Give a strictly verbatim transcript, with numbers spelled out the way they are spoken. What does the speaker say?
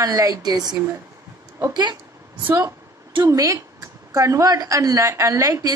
Unlike decimal. Okay, so to make convert unlike, unlike